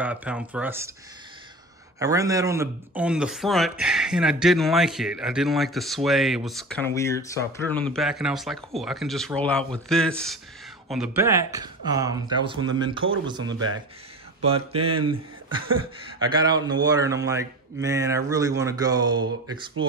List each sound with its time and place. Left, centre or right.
0.0 s speech: centre
2.0 s speech: centre
14.4 s speech: centre